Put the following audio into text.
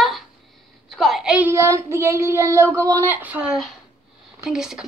It's got the alien logo on it for, I think it's the